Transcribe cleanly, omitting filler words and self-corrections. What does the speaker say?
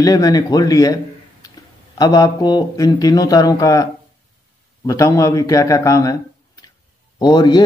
Relay मैंने खोल ली है। अब आपको इन तीनों तारों का बताऊंगा अभी क्या क्या काम है। और ये।